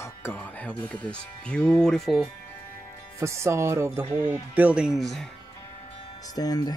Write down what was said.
Oh god, have a look at this beautiful facade of the whole buildings. Stand.